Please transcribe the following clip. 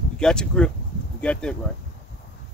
You got your grip. You got that right.